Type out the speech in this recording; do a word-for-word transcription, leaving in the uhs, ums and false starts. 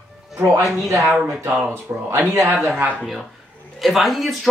Bro, I need to have a McDonald's, bro. I need to have their Happy Meal. If I can get